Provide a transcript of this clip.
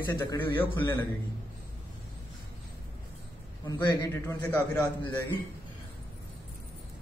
से जकड़ी हुई है वो खुलने लगेगी। उनको एक ही ट्रीटमेंट से काफ़ी राहत मिल जाएगी।